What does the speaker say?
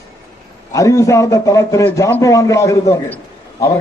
அறிவு சார்ந்த தளத்திலே ஜாம்பவான்களாக இருந்தவர்கள்.